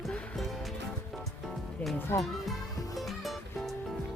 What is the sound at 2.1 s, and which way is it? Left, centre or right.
Speech, left.